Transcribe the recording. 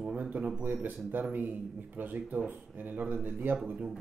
Momento no pude presentar mis proyectos en el orden del día porque tuve un